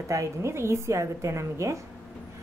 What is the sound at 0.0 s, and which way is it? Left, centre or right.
A woman's voice, right.